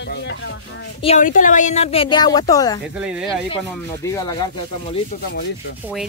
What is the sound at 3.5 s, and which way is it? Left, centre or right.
Speech, centre.